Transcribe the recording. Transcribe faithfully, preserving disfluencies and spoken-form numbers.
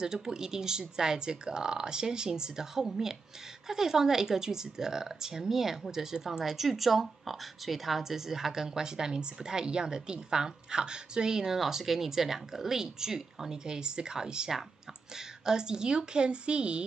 就不一定是在这个先行词的后面，它可以放在一个句子的前面，或者是放在句中，好，所以它这是它跟关系代名词不太一样的地方。好，所以呢，老师给你这两个例句，好，你可以思考一下。好，As you can see.